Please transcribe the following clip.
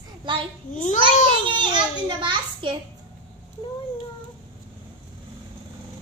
Like, it's like hanging out in the basket. No.